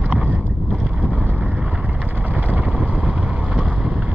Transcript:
(no speech)